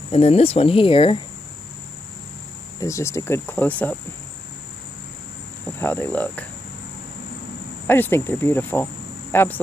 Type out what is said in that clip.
And then this one here is just a good close-up of how they look. I just think they're beautiful. Absolutely.